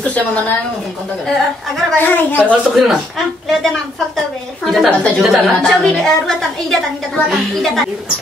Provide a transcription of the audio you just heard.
Terus sama mana yang kontak? Agora vai. Vai, falta kira na. Ah, lewat enam, falta be. Ida tan, ida tan. Jogo rua tan, ida tan, ida tan, ida tan.